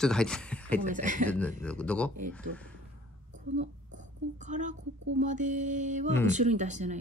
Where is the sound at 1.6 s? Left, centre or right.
Centre.